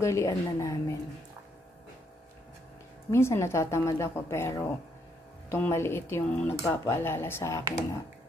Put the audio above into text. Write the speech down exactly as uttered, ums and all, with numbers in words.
Galian na namin. Minsan natatamad ako pero itong maliit yung nagpapaalala sa akin na.